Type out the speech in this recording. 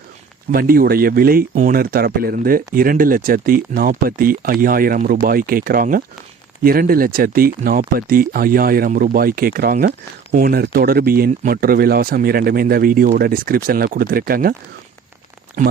வண்டியுடைய விலை ஓனர் தரப்பிலிருந்து 2,45,000 ரூபாய் கேட்குறாங்க. 2,45,000 ரூபாய் கேட்குறாங்க. ஓனர் தொடர்பு எண் மற்றும் விலாசம் இரண்டுமே இந்த வீடியோவோட டிஸ்கிரிப்ஷனில் கொடுத்துருக்காங்க.